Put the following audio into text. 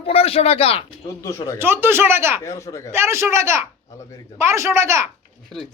1500 টাকা। 1400 টাকা। 1400 টাকা। 1300 টাকা। 1300 টাকা। আলা বেরিক। 1200 টাকা।